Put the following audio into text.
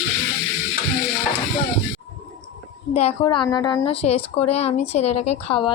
দেখো রান্না টান্না শেষ করে আমি ছেলেটাকে খাওয়া।